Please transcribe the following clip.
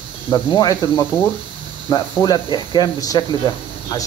مجموعة الموتور مقفولة بإحكام بالشكل ده.